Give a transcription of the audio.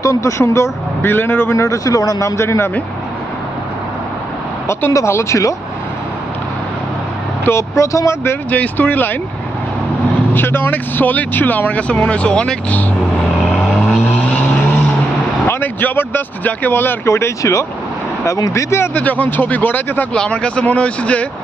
অত্যন্ত সুন্দর ভিলেনের অভিনয়টা ছিল, ওনার নাম জানি না আমি, অত্যন্ত ভালো ছিল। তো প্রথমার্ধের যে স্টোরি লাইন সেটা অনেক সলিড ছিল, আমার কাছে মনে হয়েছে অনেক অনেক জবরদস্ত যাকে বলে আর কি, ওইটাই ছিল। এবং দ্বিতীয়ার্ধে যখন ছবি গড়াইতে থাকলো আমার কাছে মনে হয়েছে যে